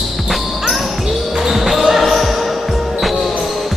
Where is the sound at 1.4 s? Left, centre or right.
Centre.